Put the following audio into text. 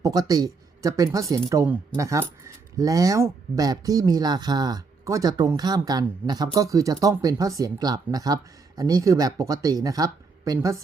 ปกติจะเป็นพระเศียรตรงนะครับ แล้วแบบที่มีราคาก็จะตรงข้ามกันนะครับ ก็คือจะต้องเป็นพระเศียรกลับนะครับ อันนี้คือแบบปกตินะครับ เป็นพระ